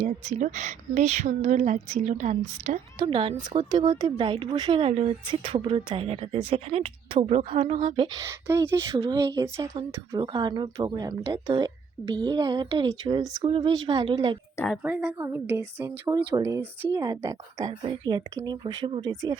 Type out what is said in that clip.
যাচ্ছিলো, বেশ সুন্দর লাগছিল ডান্সটা। তো ডান্স করতে করতে ব্রাইড বসে গেল হচ্ছে থুবড়োর জায়গাটাতে, যেখানে থুবড়ো খাওয়ানো হবে। তো এই যে শুরু হয়ে গেছে এখন থুবড়ো খাওয়ানোর প্রোগ্রামটা। তো বিয়ের একটা রিচুয়ালসগুলো বেশ ভালোই লাগে। তারপরে দেখো আমি ড্রেস চেঞ্জ করে চলে এসেছি, আর দেখো তারপরে রিয়াদকে নিয়ে বসে পড়েছি।